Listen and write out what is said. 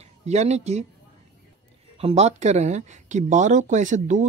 यानी कि हम बात कर रहे हैं कि 12 को ऐसे दो